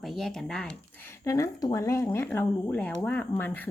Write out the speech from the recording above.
ไปแยกกันได้ ดังนั้นตัวแรกเนี้ยเรารู้แล้วว่ามันคือ